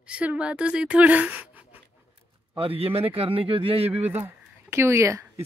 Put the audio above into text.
शर्मा तो सही थोड़ा। और ये मैंने करने क्यों दिया ये भी बता। क्यों गया?